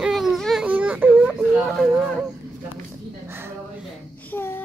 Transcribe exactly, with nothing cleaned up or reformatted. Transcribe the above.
La, la, la postina e non lavare i denti.